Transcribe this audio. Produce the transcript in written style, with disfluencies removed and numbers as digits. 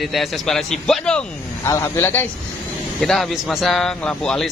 Di TSS Parasi Bandung. Alhamdulillah guys, kita habis masang lampu alis.